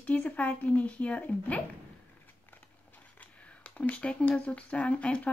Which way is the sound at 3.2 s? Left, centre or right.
Left.